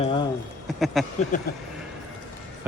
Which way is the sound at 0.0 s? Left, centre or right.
Centre.